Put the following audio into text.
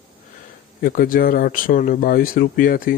1822 રૂપિયાથી.